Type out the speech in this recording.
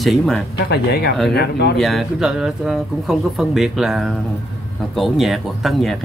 Sĩ mà rất là dễ gặp. Và cũng không có phân biệt là cổ nhạc hoặc tân nhạc.